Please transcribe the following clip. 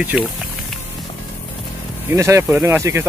Hijau. Ini saya berani ngasih.